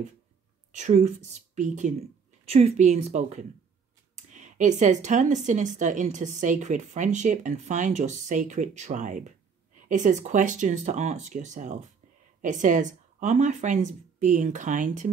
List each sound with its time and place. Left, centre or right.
0.7 s speech: right